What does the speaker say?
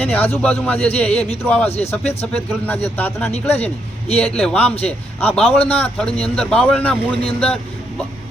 એની આજુબાજુમાં જે છે એ મિત્રો આવા જે સફેદ સફેદ કલરના જે તાતણા નીકળે છે ને એ એટલે વામ છે. આ બાવળના થડની અંદર, બાવળના મૂળની અંદર.